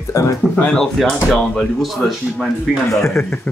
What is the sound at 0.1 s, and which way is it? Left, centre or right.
Speech, left.